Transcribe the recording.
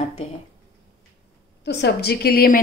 हैं। तो सब्जी के लिए मैंने।